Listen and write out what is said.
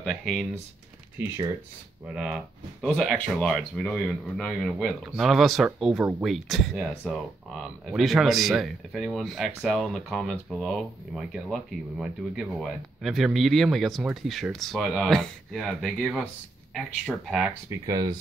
The Hanes t-shirts, but those are extra large. We're not even gonna wear those. None of us are overweight. Yeah, so what are you trying to say? If anyone's XL in the comments below, you might get lucky. We might do a giveaway. And if you're medium, we got some more t-shirts. But yeah, they gave us extra packs because